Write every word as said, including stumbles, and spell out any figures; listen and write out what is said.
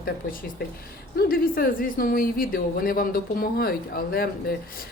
Почистити. Ну, дивіться, звісно, мої відео, вони вам допомагають, але е,